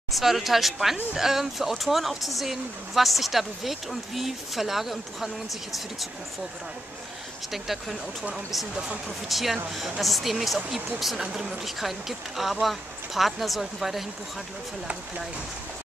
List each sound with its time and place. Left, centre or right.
0.1 s speech: centre
7.5 s speech: centre
8.7 s speech: centre
9.3 s speech: centre